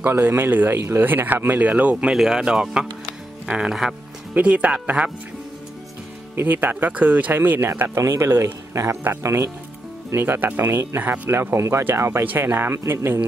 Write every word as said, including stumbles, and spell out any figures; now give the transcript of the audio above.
ก็เลยไม่เหลืออีกเลยนะครับ ไม่เหลือลูกไม่เหลือดอกเนาะ อ่านะครับ วิธีตัดนะครับ วิธีตัดก็คือใช้มีดเนี่ยตัดตรงนี้ไปเลยนะครับ ตัดตรงนี้ นี่ก็ตัดตรงนี้นะครับ แล้วผมก็จะเอาไปแช่น้ำนิดนึง